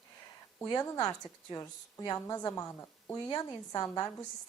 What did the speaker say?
Uyanın artık diyoruz. Uyanma zamanı. Uyuyan insanlar bu sistem.